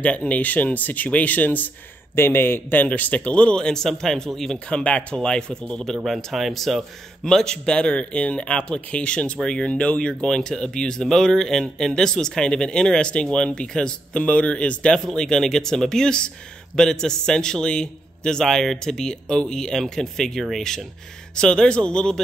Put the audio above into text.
Detonation situations. They may bend or stick a little, and sometimes will even come back to life with a little bit of runtime. So much better in applications where you know you're going to abuse the motor. And this was kind of an interesting one because the motor is definitely going to get some abuse, but it's essentially desired to be OEM configuration. So there's a little bit.